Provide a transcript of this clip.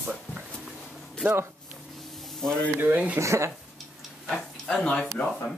No. What are you doing? Er knife bra? Fem.